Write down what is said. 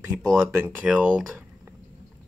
People have been killed.